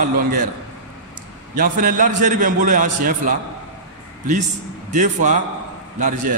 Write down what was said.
Longueur. Yan fɛnɛ, largeur bɛ n bolo yan siɲɛ fila, plus deux fois largeur.